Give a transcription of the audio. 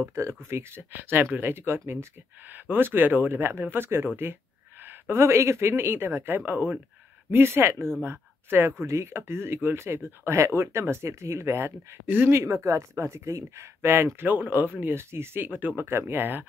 Opdagede og kunne fikse, så han blev et rigtig godt menneske. Hvorfor skulle jeg dog lade være med? Hvorfor skulle jeg dog det? Hvorfor ikke finde en, der var grim og ond, mishandlede mig, så jeg kunne ligge og bide i gulvtæppet og have ondt af mig selv til hele verden, ydmyge mig og gøre mig til grin, være en klovn offentlig og sige, se hvor dum og grim jeg er.